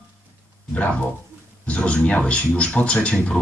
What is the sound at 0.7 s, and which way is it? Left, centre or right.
Speech, left.